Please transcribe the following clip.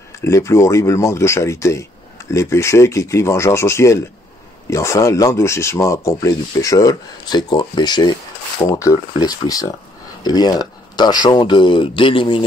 Les plus horribles manques de charité, les péchés qui crient vengeance au ciel, et enfin l'endurcissement complet du pécheur, c'est péché contre l'Esprit Saint. Eh bien, tâchons d'éliminer.